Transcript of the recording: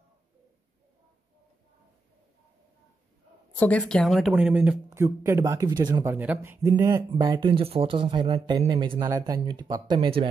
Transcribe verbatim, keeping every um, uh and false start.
So guys, camera ആയിട്ട് പണിയുമ്പോൾ ഇതിന്റെ ക്വിക്കായിട്ട് ബാക്കി ഫീച്ചേഴ്സുകൾ പറഞ്ഞുതരാം. ഇതിന്റെ ബാറ്ററി വെച്ചാൽ four thousand five hundred ten M H, നാലായിരത്തി അഞ്ഞൂറ്റി പത്ത് എം എച്ച്.